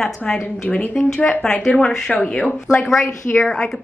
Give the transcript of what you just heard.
That's why I didn't do anything to it, but I did want to show you. Like right here, I could